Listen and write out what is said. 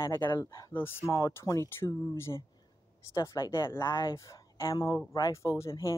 I got a little small 22s and stuff like that, live ammo rifles and